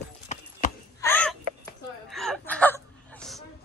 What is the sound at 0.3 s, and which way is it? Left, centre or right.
Clip-clop, left.